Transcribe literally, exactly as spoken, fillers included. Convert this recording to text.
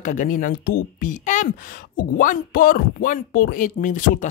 Kaganinang two P M ug one four one four eight may resulta.